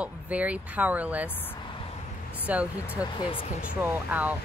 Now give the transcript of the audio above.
Very powerless, so he took his control out.